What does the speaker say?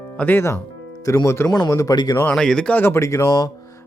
அதே தான் திரும்ப திரும்ப நம்ம வந்து படிக்கிறோம். ஆனால் எதுக்காக படிக்கிறோம்?